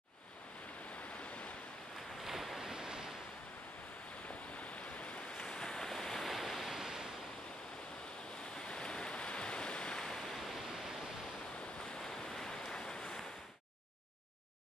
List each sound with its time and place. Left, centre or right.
2.2 s waves: centre
4.6 s waves: left
5.4 s waves: centre
8.5 s waves: centre